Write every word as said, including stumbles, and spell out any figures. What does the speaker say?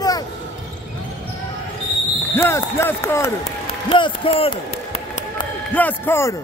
Yes, yes, Carter. Yes, Carter. Yes, Carter.